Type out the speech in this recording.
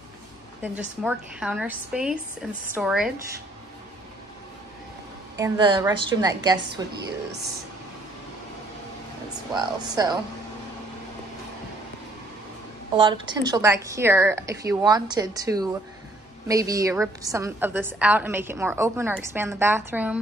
Then just more counter space and storage. And the restroom that guests would use as well. So a lot of potential back here if you wanted to maybe rip some of this out and make it more open or expand the bathroom.